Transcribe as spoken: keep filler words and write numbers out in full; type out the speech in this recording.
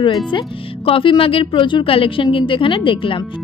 রয়েছে। কফি মাগের প্রচুর কালেকশন কিন্তু এখানে দেখলাম।